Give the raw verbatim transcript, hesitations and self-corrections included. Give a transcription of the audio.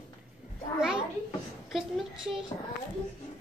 Light, Christmas tree.